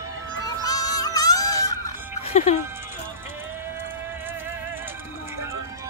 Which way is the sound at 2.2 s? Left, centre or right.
Left.